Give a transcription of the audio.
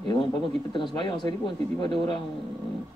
Ya, umpama kita tengah sembahyang sekali pun tiba-tiba ada orang.